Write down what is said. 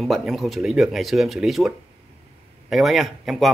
Em bận em không xử lý được, ngày xưa em xử lý suốt. Đây các bác nha, em qua.